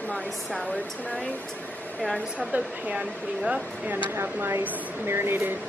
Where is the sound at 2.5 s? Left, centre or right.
Right.